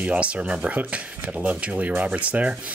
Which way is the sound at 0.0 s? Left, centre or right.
Centre.